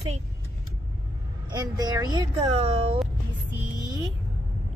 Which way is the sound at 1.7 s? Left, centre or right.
Centre.